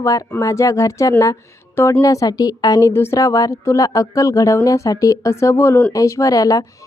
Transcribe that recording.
वार माझ्या घरच्यांना तोडण्यासाठी आणि दुसरा वार तुला अक्कल घडवण्यासाठी, असं बोलून ऐश्वर्याला.